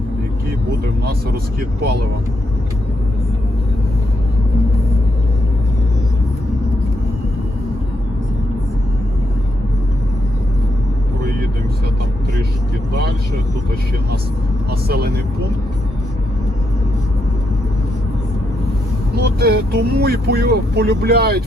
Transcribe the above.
Який буде в нас розхід палива. Проїдемося там трішки далі. Тут ще у нас населений пункт. Ну, тому і полюбляють.